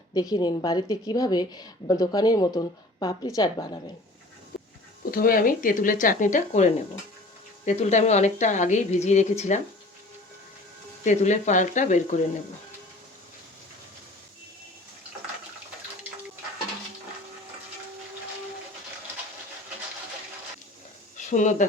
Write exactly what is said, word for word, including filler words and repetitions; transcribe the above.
দেখে নিন বাড়িতে কিভাবে দোকানের মতন পাপড়ি চাট বানাবেন। প্রথমে আমি তেঁতুলের চাটনিটা করে নেব। তেঁতুলটা আমি অনেকটা আগেই ভিজিয়ে রেখেছিলাম। তেঁতুলের পাল্পটা বের করে নেব। সুন্দর।